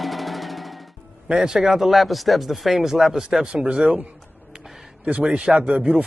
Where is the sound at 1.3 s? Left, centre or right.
Centre.